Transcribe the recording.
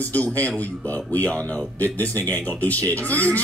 This dude handle you. But we all know this nigga ain't gonna do shit. So you